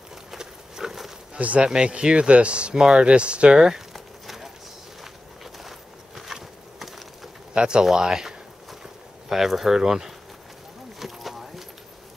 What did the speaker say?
Does that make you the smartester? Yes. That's a lie. If I ever heard one.